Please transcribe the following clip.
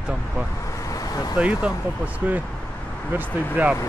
Įtampa. Ir ta įtampa paskui virsta į drebulį.